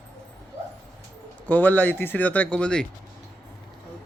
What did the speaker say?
कोबलला ही तिसरी जत्रा आहे कोबल.